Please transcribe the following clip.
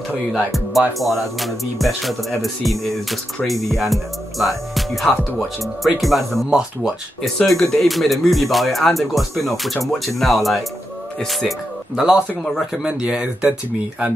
Tell you, like, by far that's one of the best shows I've ever seen. It is just crazy, and like, you have to watch it. Breaking Bad is a must watch. It's so good they even made a movie about it, and they've got a spin-off which I'm watching now. Like, it's sick. The last thing I'm gonna recommend here is Dead to Me, and